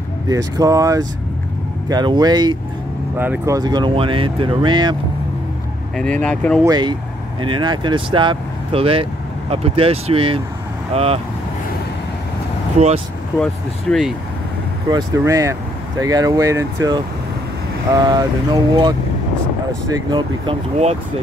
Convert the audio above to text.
There's cars, gotta wait. A lot of cars are gonna wanna enter the ramp, and they're not gonna wait, and they're not gonna stop to let a pedestrian cross the street, cross the ramp. So you gotta wait until the no walk signal becomes walk signal.